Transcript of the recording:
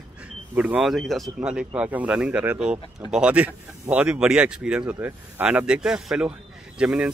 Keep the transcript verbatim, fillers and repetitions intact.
गुड़गांव से सीधा सुखना लेक पर आके हम रनिंग कर रहे हैं, तो बहुत ही बहुत ही बढ़िया एक्सपीरियंस होता है। एंड अब देखते हैं फेलो जेमिनियंस।